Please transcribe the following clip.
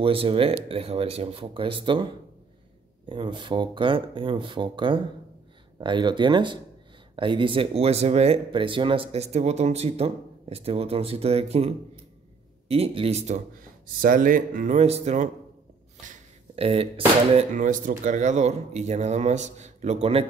USB, deja ver si enfoca esto. Enfoca, enfoca. Ahí lo tienes. Ahí dice USB, presionas este botoncito de aquí y listo. Sale nuestro cargador y ya nada más lo conectas.